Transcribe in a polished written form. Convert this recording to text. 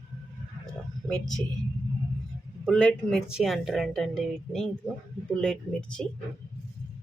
మిర్చి, బుల్లెట్ మిర్చి అంటారంటండి వీటిని. ఇదిగో బుల్లెట్ మిర్చి.